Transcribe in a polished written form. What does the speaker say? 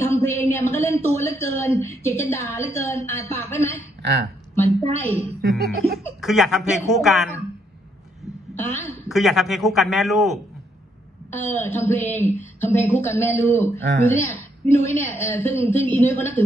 ทำเพลงเนี่ยมันก็เล่นตัวเหลือเกินอยากจะด่าเหลือเกินอ่านปากได้ไหม มันใช่ คืออยากทำเพลงคู่กัน ฮะ คืออยากทำเพลงคู่กันแม่ลูก เออทำเพลงคู่กันแม่ลูกคือเนี่ยพี่นุ้ยเนี่ยซึ่งอีนุ้ยเขานับถือ